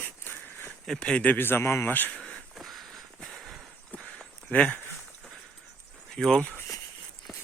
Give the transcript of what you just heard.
Epey de bir zaman var. Ve yol.